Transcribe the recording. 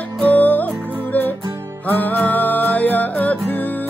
おくれ早く。